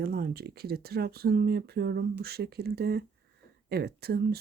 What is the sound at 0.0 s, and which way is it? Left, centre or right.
Speech, right.